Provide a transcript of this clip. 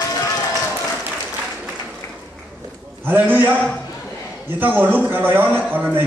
Haleluya. Njĩtagwo Luke Oloyone Ole.